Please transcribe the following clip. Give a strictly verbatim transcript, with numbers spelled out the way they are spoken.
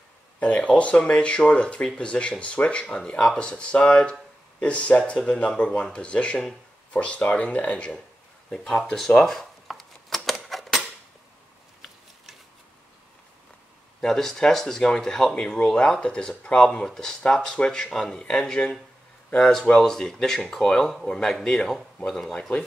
And I also made sure the three position switch on the opposite side is set to the number one position for starting the engine. Let me pop this off. Now this test is going to help me rule out that there's a problem with the stop switch on the engine, as well as the ignition coil, or magneto, more than likely.